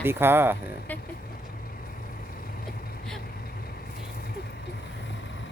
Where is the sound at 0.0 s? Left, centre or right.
Centre.